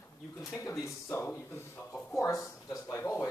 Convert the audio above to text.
You can think of these, so you can, of course, just like always,